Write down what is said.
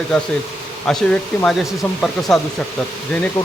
असेल, असे व्यक्ती माझ्याशी संपर्क साधू शकतात, जेणेकरून.